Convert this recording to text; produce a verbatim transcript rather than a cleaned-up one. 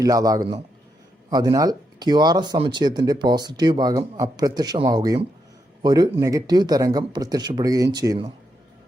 ഇല്ലാതാകുന്നു. അതിനാൽ Q R S സമുച്ചയത്തിൻ്റെ positive ഭാഗം അപ്രത്യക്ഷമാവുകയും ഒരു നെഗറ്റീവ് തരംഗം പ്രത്യക്ഷപ്പെടുകയും ചെയ്യുന്നു.